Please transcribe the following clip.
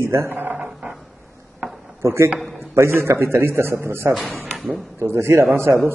¿Por qué países capitalistas atrasados, ¿no? Entonces, decir avanzados.